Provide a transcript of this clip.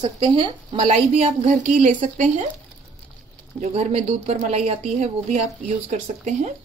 सकते हैं। मलाई भी आप घर की ले सकते हैं, जो घर में दूध पर मलाई आती है वो भी आप यूज कर सकते हैं।